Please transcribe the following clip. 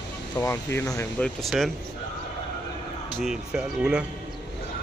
طبعا في هنا هيونداي توسان، دي الفئة الأولى.